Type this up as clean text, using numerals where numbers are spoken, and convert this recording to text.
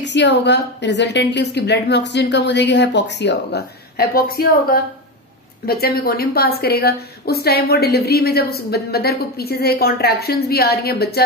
होगा, रिजल्टेंटली उसकी ब्लड में ऑक्सीजन कम हो जाएगी, हाइपोक्सिया होगा, हाइपोक्सिया होगा, बच्चा मेकोनियम पास करेगा। उस टाइम वो डिलीवरी में जब उस मदर को पीछे से कॉन्ट्रैक्शंस भी आ रही हैं, बच्चा।